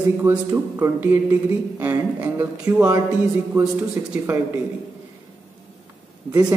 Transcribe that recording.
Is equals to 28 degree and angle QRT is equals to 65 degree. This